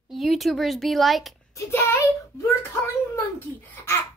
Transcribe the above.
YouTubers be like. Today, we're calling Monkey at